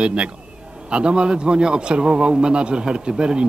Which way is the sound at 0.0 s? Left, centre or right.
Right.